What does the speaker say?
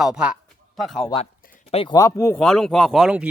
พระ พาเข้าวัด ไปขอปู่ขอหลวงพ่อขอหลวงพี่